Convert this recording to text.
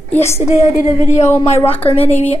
Yesterday I did a video on my Rocker Mini.